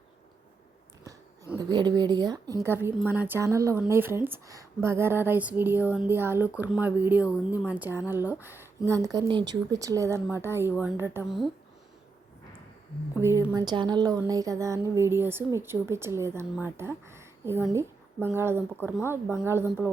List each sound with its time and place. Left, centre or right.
1.0 s a woman's voice: centre
13.1 s a woman's voice: centre